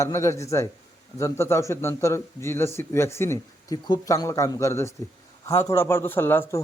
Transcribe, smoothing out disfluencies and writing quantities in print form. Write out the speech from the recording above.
मारणं गरजेचं आहे. जंताचं औषध नंतर जी लसी वॅक्सिन आहे ती खूप चांगलं काम करत असते. हा थोडाफार तो सल्ला असतो.